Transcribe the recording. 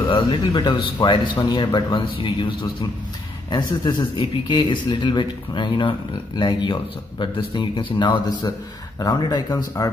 A little bit of square this one here, but once you use those things, and since this is APK, it's a little bit laggy also. But this thing you can see now, this rounded icons are.